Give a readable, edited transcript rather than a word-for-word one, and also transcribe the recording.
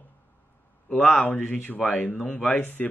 Lá onde a gente vai não vai ser